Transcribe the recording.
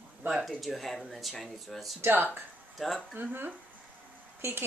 What did you have in the Chinese restaurant? Duck. Duck? Mm-hmm. Peking.